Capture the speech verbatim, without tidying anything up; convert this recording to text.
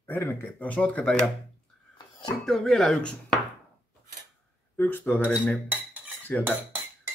Hernekeittoon sotketa. Ja sitten on vielä yksi, yksi tuota, niin, niin sieltä.